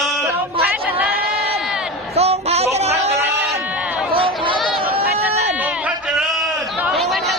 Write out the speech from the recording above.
ทรงพระเจริญ ทรงพระเจริญ ทรงพระเจริญ ทรงพระเจริญ ทรงพระเจริญ